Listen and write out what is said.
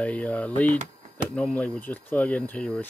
A lead that normally would just plug into your